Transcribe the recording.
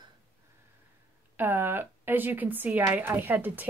As you can see, I had to